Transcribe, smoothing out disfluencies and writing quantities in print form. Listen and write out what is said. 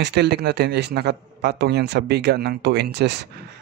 Yung steel deck natin is nakapatong yan sa biga ng 2 inches.